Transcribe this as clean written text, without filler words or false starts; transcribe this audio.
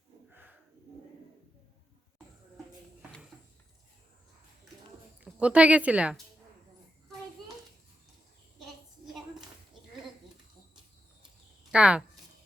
কোথায় গেছিলা? কার?